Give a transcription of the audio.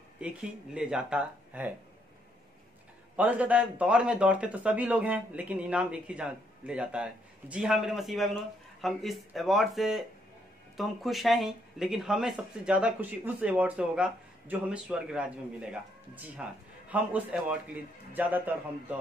एक ही ले जाता है। पौलुस कहता है दौड़ में दौड़ते तो सभी लोग हैं, लेकिन इनाम एक ही ले जाता है। जी हाँ मेरे मसीह भाई बहनों, हम इस अवार्ड से तो हम खुश हैं ही, लेकिन हमें सबसे ज़्यादा खुशी उस अवार्ड से होगा जो हमें स्वर्ग राज्य में मिलेगा। जी हाँ, हम उस अवार्ड के लिए ज़्यादातर हम दौड़।